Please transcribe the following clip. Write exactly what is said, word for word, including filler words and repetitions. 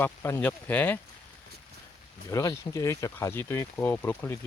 밭 옆에 여러 가지 심겨져 있죠. 가지도 있고 브로콜리도.